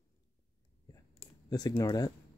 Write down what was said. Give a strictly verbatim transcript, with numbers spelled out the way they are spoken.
Yeah, let's ignore that.